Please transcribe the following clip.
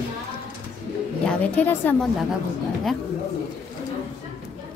야외 테라스 한번 나가볼까요?